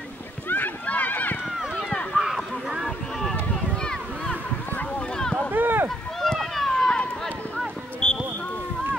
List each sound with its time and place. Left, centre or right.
0.5 s run: left
1.6 s run: centre
3.8 s a sound: centre
5.5 s a sound: right
6.2 s run: centre
7.5 s clip-clop: centre